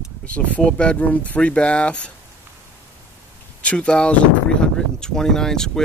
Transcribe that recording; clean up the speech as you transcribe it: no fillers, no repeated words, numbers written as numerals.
This is a 4-bedroom, 3-bath, 2,329 square